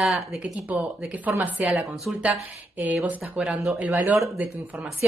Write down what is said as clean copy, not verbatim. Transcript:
De qué tipo, de qué forma sea la consulta, vos estás cobrando el valor de tu información.